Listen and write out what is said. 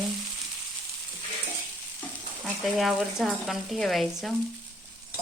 आता यावर झाकण ठेवायचं.